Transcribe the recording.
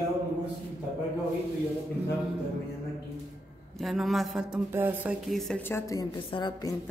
Nomás tapar el ojito y ya voy a pintar mañana aquí. Ya nomás falta un pedazo aquí, dice el chato, y empezar a pintar.